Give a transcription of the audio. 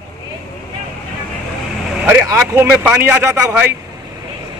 अरे आंखों में पानी आ जाता भाई।